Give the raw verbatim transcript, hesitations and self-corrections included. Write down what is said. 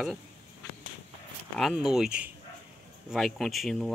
À noite vai continuar.